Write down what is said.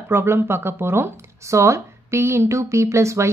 Problem பார்க்க போகிறோம். Solve p into p plus y.